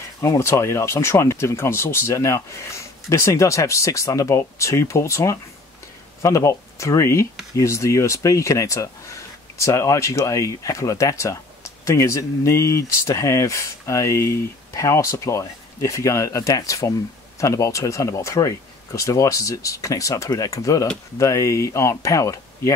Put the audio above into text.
I want to tidy it up, so I'm trying different kinds of sources out now. This thing does have 6 Thunderbolt 2 ports on it. Thunderbolt 3 uses the USB connector. So I actually got a Apple adapter. Thing is, it needs to have a power supply if you're going to adapt from Thunderbolt 2 to Thunderbolt 3, because devices it connects up through that converter, they aren't powered. You